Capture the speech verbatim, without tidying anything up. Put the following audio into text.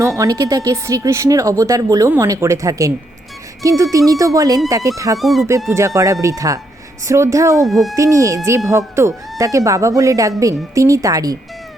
অনেকে তাকে শ্রীকৃষ্ণের অবতার বলেও মনে করে থাকেন, কিন্তু তিনি তো বলেন তাকে ঠাকুর রূপে পূজা করা বৃথা। শ্রদ্ধা ও ভক্তি নিয়ে যে ভক্ত তাকে বাবা বলে ডাকবেন তিনি তারই।